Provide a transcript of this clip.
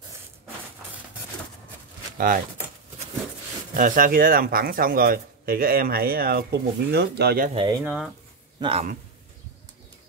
Rồi. Sau khi đã làm phẳng xong rồi thì các em hãy phun một miếng nước cho giá thể nó ẩm.